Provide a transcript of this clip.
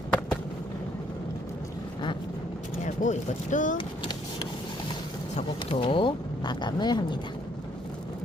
하고 이것도 저곡토 마감을 합니다.